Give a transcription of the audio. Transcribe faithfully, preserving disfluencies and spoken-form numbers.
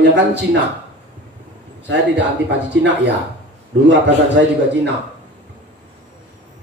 Kebanyakan Cina. Saya tidak antipati Cina ya. Dulu atasan saya juga Cina.